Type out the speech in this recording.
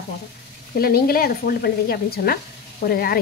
போதும். இல்லை நீங்களே அதை ஃபோல்டு பண்ணுவீங்க அப்படின்னு சொன்னால் ஒரு அரை.